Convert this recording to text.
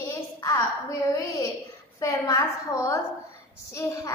Is a very famous host. She.